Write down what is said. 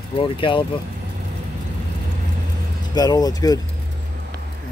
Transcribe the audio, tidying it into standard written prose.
Rotary caliper. It's about all that's good.